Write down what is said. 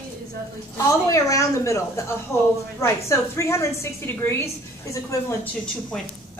Is that like all the way around the middle, the whole, right. So 360 degrees is equivalent to 2.